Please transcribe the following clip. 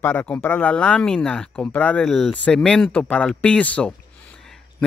Para comprar la lámina, comprar el cemento para el piso.